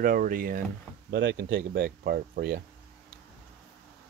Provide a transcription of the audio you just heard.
Already in, but I can take it back apart for you.